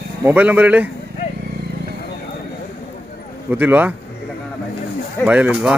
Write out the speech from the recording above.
Mobile number ಹೇಳಿ. ಗೊತ್ತಿಲ್ವಾ? ಬಾಯಲ್ಲಿಲ್ವಾ?